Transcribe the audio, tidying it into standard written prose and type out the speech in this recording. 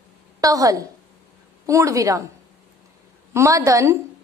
टहल, पूर्ण विराम। मदन।